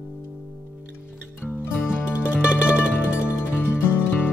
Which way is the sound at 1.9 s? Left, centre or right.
Right.